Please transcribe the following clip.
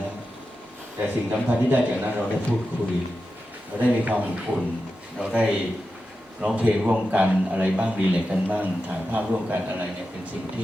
แต่สิ่งสำคัญที่ได้จากนั้นเราได้พูดคุย เราได้มีความอบอุ่น เราได้ ร้องเพลงร่วมกันอะไรบ้าง relax กันบ้างถ่ายภาพร่วมกันอะไรเนี่ยเป็นสิ่งที่